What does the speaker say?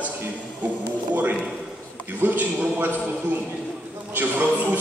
Обговорення і вивчимо громадську думку, чи французькі.